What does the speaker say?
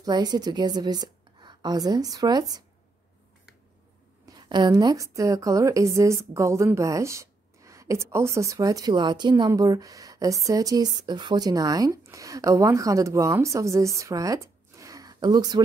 Place it together with other threads. Next color is this golden beige. It's also thread Filati number 3049, 100 grams of this thread. Looks really